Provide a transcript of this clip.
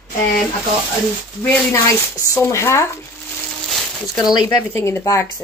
I got a really nice sun hat. I'm just going to leave everything in the bags.